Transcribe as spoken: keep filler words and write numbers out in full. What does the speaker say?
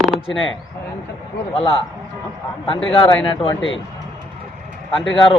నుంచినే వాళ్ళ తండ్రి గారు అయినటువంటి తండ్రి గారు.